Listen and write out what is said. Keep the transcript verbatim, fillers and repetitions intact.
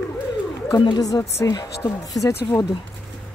Канализации, чтобы взять воду.